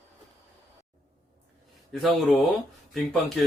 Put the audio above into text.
이상으로 빙판길